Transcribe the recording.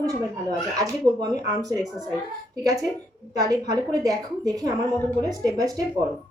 সবাই ভালো আছে। আজকে করবো আমি আর্মসের এক্সারসাইজ, ঠিক আছে? তাহলে ভালো করে দেখো, দেখে আমার মতন করে step by step করো।